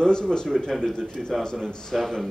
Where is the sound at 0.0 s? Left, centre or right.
Left.